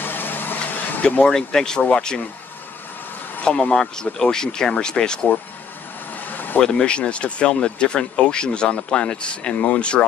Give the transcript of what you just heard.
Good morning. Thanks for watching. Paul Mamakos with Ocean Camera Space Corp, where the mission is to film the different oceans on the planets and moons throughout.